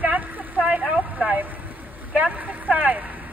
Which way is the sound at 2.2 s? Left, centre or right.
Right.